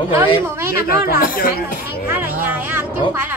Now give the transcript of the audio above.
Đối với mười mấy năm đó là một khoảng thời gian khá là dài á anh, chứ không phải là.